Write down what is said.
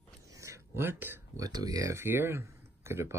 What do we have here? Could it